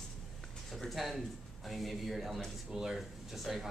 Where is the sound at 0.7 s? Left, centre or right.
Centre.